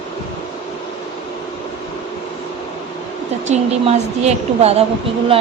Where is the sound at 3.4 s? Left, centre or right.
Right.